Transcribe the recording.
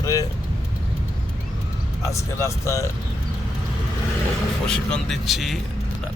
আজকে রাস্তায় প্রশিক্ষণ দিচ্ছি।